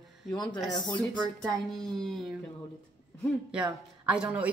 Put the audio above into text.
You want to hold super tiny. You can hold it. Yeah, I don't know.